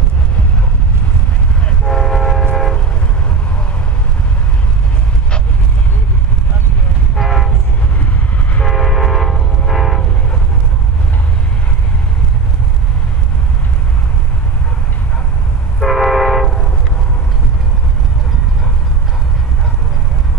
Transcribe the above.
(no speech)